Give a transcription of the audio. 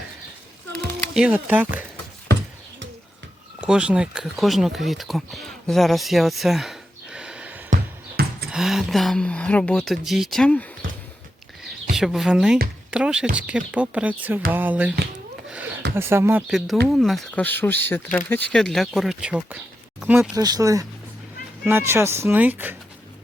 І отак кожну квітку. Зараз я оце дам роботу дітям, щоб вони трошечки попрацювали. А сама піду накошу ще травички для курочок. Ми прийшли на часник.